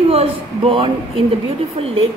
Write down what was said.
Was born in the beautiful Lake